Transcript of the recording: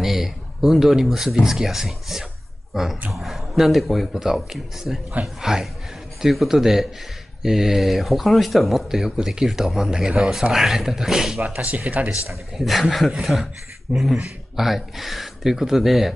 に運動に結びつきやすいんですよ。うん。なんでこういうことが起きるんですね。はい。はい。ということで、他の人はもっとよくできると思うんだけど、触られた時。私下手でしたね。下手だった。うん。はい。ということで、